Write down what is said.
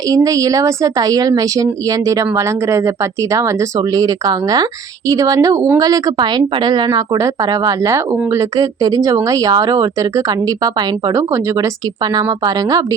இந்த இலவச தையல் மெஷின் இயந்திரம் வழங்குறதை பற்றி தான் வந்து சொல்லியிருக்காங்க. இது வந்து உங்களுக்கு பயன்படலைன்னா கூட பரவாயில்ல, உங்களுக்கு தெரிஞ்சவங்க யாரோ ஒருத்தருக்கு கண்டிப்பாக பயன்படும். கொஞ்சம் கூட ஸ்கிப் பண்ணாமல் பாருங்கள். அப்படி.